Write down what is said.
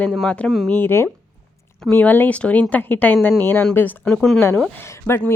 మాత్రం మీరే. మీ వల్ల ఈ స్టోరీ ఇంత హిట్ అయిందని నేను అనుకుంటున్నాను. బట్ మీ